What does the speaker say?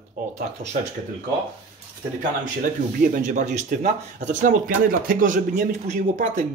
O tak, troszeczkę tylko. Wtedy piana mi się lepiej ubije, będzie bardziej sztywna. A zaczynam od piany dlatego, żeby nie myć później łopatek.